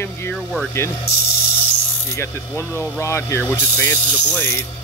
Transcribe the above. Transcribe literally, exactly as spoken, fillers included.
Gear working. You got this one little rod here which advances the blade.